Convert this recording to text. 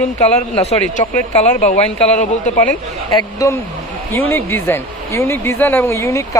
Colour না, sorry, chocolate colour বা wine কালারও বলতে পারেন। একদম unique design, unique design এবং ইউনিক।